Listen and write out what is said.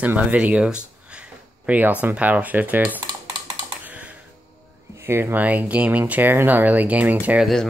In my videos. Pretty awesome paddle shifters. Here's my gaming chair. Not really gaming chair. This is